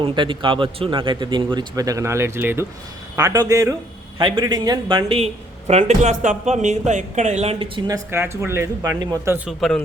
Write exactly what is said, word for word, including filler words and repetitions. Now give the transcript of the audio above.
ఉంటుంది కావచ్చు. నాకైతే దీని గురించి పెద్దగా నాలెడ్జ్ లేదు. Auto gear, hybrid engine. బండి ఫ్రంట్ గ్లాస్ తప్ప మిగతా ఎక్కడ ఎలాంటి చిన్న స్క్రాచ్ కూడా లేదు. బండి మొత్తం సూపర్ ఉంది.